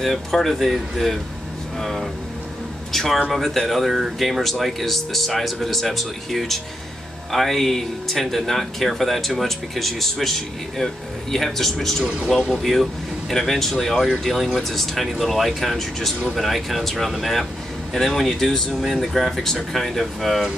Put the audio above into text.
Part of the charm of it that other gamers like is the size of it is absolutely huge. I tend to not care for that too much because you have to switch to a global view, and eventually all you're dealing with is tiny little icons. You're just moving icons around the map, and then when you do zoom in, the graphics are kind of